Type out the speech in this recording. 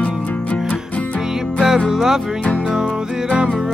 Be a better lover, you know that I'm a